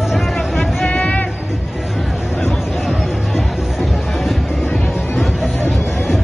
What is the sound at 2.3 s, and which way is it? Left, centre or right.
Music, centre.